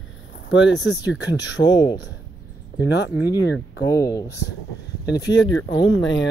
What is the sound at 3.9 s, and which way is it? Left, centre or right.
Speech, centre.